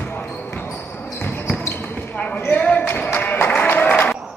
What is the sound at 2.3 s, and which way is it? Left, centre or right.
Basketball bounce, left.